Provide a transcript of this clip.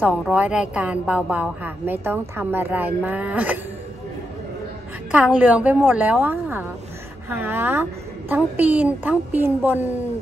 200 รายการเบาๆค่ะ ไม่ต้องทำอะไรมาก คางเหลืองไปหมดแล้วอ่ะ หาทั้งปีนบน